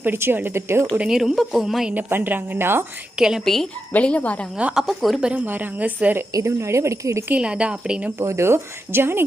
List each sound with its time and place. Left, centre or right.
0.0 s speech: right
0.9 s speech: centre
1.9 s a woman's voice: right
3.2 s a woman's voice: centre
3.4 s speech: centre
3.9 s speech: left
4.5 s a woman's voice: centre
4.8 s speech: centre
5.5 s a woman's voice: right
6.3 s speech: right
7.3 s a woman's voice: centre
8.2 s speech: right